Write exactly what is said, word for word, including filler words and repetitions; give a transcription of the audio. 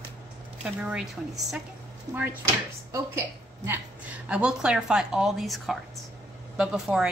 February twenty-second, March first. Okay, now I will clarify all these cards, but before I